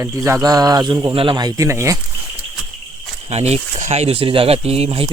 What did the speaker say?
आणि ती जागा अजून कोणाला माहिती नाही आहे. आणि एक आहे दुसरी जागा, ती माहिती.